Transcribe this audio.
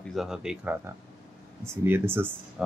ज़्यादा देख रहा था, इसीलिए this is.